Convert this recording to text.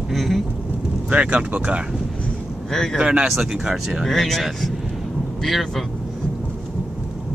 Mm-hmm. Very comfortable car. Very good. Very nice looking car too. Very nice. Beautiful.